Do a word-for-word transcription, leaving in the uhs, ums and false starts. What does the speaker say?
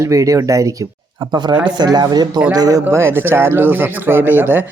Video ഉണ്ടായിരിക്കും. അപ്പോൾ friends, എല്ലാവരും പോകുന്നതിന് മുമ്പ് എന്റെ ചാനൽ സബ്സ്ക്രൈബ് ചെയ്ത്.